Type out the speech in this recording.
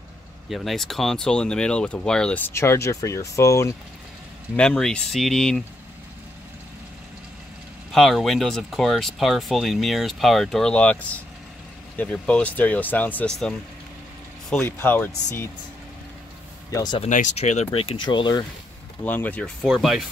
You have a nice console in the middle with a wireless charger for your phone, memory seating, power windows of course, power folding mirrors, power door locks. You have your Bose stereo sound system, fully powered seat. You also have a nice trailer brake controller along with your 4x4.